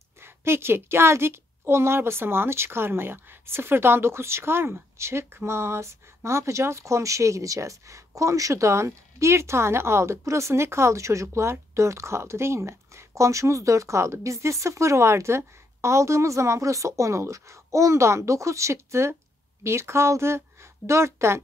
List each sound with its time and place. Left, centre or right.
0.2 s a woman's voice: right